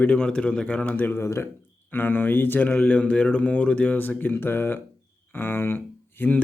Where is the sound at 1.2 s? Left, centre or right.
Left.